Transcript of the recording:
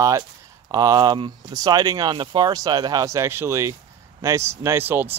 The siding on the far side of the house, actually, nice old